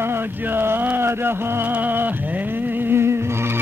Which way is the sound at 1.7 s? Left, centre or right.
Right.